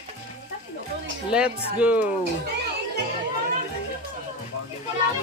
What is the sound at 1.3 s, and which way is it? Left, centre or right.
Speech, centre.